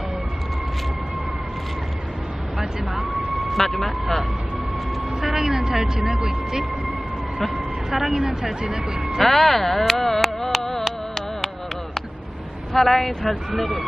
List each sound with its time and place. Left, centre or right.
3.5 s speech: centre
5.2 s speech: centre
9.2 s speech: centre
12.7 s speech: centre